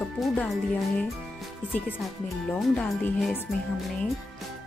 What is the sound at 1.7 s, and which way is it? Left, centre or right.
Speech, left.